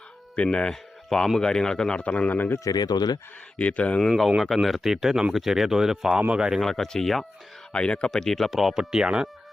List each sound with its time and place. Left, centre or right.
0.3 s speech: centre
3.6 s speech: left
4.3 s speech: centre
6.1 s speech: centre
6.6 s speech: centre
7.7 s speech: centre
8.4 s speech: centre